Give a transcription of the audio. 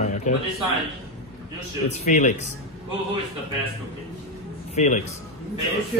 Okay. But this time, you should. It's Felix. Who is the best looking? Felix. Felix.